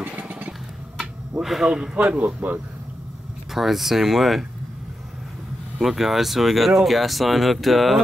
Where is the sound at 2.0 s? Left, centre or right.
Right.